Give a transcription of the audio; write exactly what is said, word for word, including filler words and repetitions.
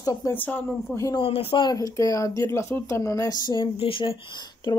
Sto pensando un pochino come fare, perché a dirla tutta non è semplice trovare.